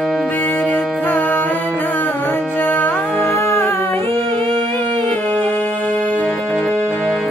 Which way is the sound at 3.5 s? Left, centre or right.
Left.